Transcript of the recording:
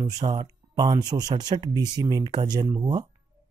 अनुसार 567 BC में इनका जन्म हुआ।